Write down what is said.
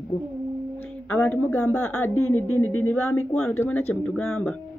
Abantu mugamba ddiini, ddiini, ddiini. Bamikwano, temulina kye mutugamba.